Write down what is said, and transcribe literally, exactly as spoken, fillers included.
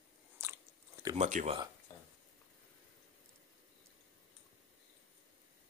Otin mäkin vähän.